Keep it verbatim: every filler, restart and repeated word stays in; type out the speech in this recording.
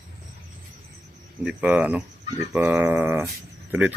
Hindi pa ano, hindi pa tuloy.